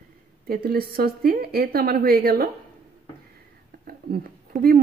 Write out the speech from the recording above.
তেঁতুলের সস দিয়ে। এই তো আমার হয়ে গেল। খুবই।